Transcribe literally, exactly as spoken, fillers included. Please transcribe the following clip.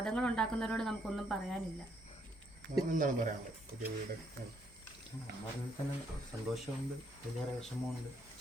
ഉണ്ടാക്കുന്നവരോട് നമുക്കൊന്നും പറയാനില്ല. എന്താണ് പറയാനുള്ളത് പുതിയ വീട്? പറഞ്ഞാൽ തന്നെ സന്തോഷമുണ്ട്, അതിലേറെ വിഷമമുണ്ട്.